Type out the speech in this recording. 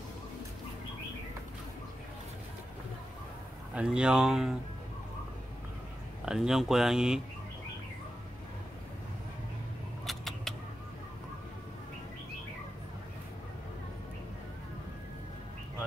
안녕. 안녕, 고양이.